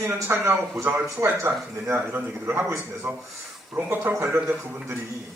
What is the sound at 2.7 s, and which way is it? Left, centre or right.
Speech, right.